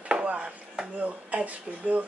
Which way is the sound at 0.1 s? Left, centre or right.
Centre.